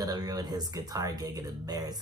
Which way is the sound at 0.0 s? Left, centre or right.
Centre.